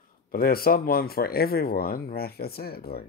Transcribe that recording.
But there's someone for everyone, like I said. Like,